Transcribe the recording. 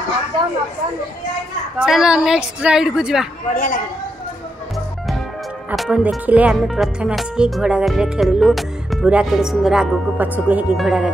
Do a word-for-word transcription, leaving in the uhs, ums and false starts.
ଚାଲ, next ride କୁ ଯିବା। ବଢ଼ିଆ ଲାଗିଲା। ଆପଣ ଦେଖିଲେ, ଆମେ ପ୍ରଥମେ ଆସିକି ଘୋଡ଼ା ଗାଡ଼ିରେ ଖେଳିଲୁ। ପୁରା କେଡ଼େ ସୁନ୍ଦର ଆଗକୁ ପଛକୁ ହେଇକି ଘୋଡ଼ା ଗାଡ଼ି।